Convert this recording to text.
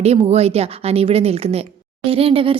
മുഖമായിട്ടാ അനി ഇവിടെ നിൽക്കുന്നത്. വരേണ്ടവർ.